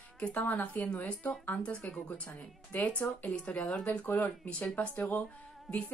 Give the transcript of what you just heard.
Que estaban haciendo esto antes que Coco Chanel. De hecho, el historiador del color Michel Pastoureau dice